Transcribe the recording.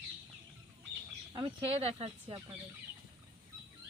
আমি খেয়ে দেখাচ্ছি আপনাদের।